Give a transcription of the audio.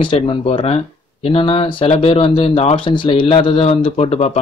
Statement போடுறேன். என்னென்னா சில பேர் வந்து இந்த ஆப்ஷன்ஸில் இல்லாததை வந்து போட்டு பார்ப்பாங்க.